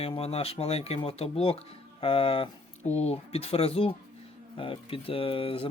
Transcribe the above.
Наш маленький мотоблок під фрезу, під.